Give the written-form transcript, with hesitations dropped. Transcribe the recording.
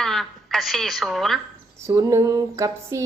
กับ 40 01 กับ